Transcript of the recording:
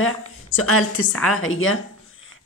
سؤال 9 هي.